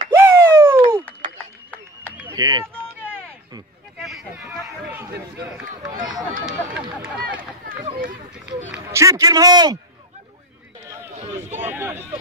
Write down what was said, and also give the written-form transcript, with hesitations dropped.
Woo! Yeah. Chip, get him home!